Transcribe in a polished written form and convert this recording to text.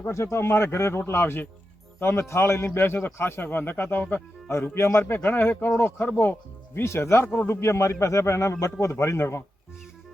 કરશે તો અમારે ઘરે રોટલા આવશે, તો અમે થાળ લઈને બેસે તો ખાશે. નકાતા હવે રૂપિયા મારી પાસે ઘણા છે, કરોડો ખરબો 20,000 કરોડ રૂપિયા મારી પાસે, પણ એના બટકો તો ભરી નાખો.